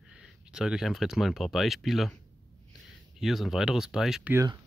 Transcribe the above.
Ich zeige euch einfach jetzt mal ein paar Beispiele. Hier ist ein weiteres Beispiel.